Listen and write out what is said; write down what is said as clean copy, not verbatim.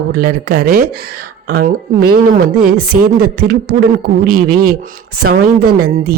ஊரில் இருக்கார். மேலும் வந்து சேர்ந்த திருப்புடன் கூறியவே சாய்ந்த நந்தி.